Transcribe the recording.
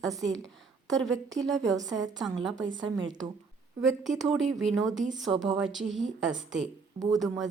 असेल तर व्यक्तीला व्यवसायात चांगला पैसा मिळतो. व्यक्ती थोडी विनोदी स्वभावाचीही असते. बुध.